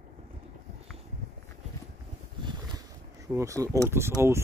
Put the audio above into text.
Şurası ortası havuz.